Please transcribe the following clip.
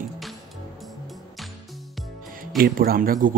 এরপর আমরা গুগল।